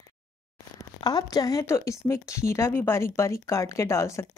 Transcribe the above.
आप चाहें तो इसमें खीरा भी बारीक बारीक काट के डाल सकते।